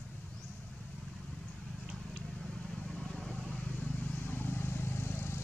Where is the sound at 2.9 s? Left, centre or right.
Centre.